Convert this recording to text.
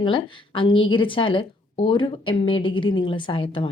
നിങ്ങൾ അംഗീകരിച്ചാൽ ഒരു MA degree നിങ്ങൾ സ്വായത്തമാക്കി.